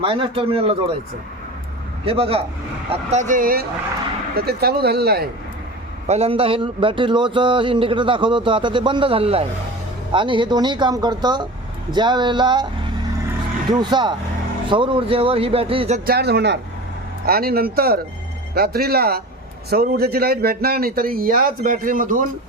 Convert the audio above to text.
Minus टर्मिनलला जोडायचं. हे बघा, आत्ता जे तर ते चालू झालेलं आहे. पहिल्यांदा हे बॅटरी लोचं इंडिकेटर दाखवत होतं, आता ते बंद झालेलं आहे. आणि हे दोन्ही काम करतं. ज्या वेळेला दिवसा सौर ऊर्जेवर ही बॅटरी याच्यात चार्ज होणार आणि नंतर रात्रीला सौर ऊर्जेची लाईट भेटणार नाही, तरी याच बॅटरीमधून.